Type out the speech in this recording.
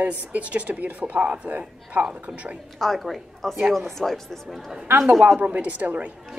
It's just a beautiful part of the country. I agree. I'll see you on the slopes this winter. And the Wildbrumby Distillery.